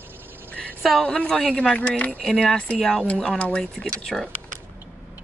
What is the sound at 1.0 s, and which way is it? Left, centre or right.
Speech, centre.